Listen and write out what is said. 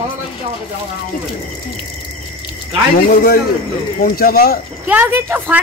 মঙ্গলবার পৌঁছাবা। কেউ কিছু।